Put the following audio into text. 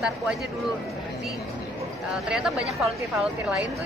Sekitarku aja dulu. Nanti ternyata banyak volunteer-volunteer lain tuh.